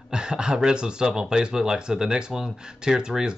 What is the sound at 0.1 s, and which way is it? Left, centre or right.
Speech, right.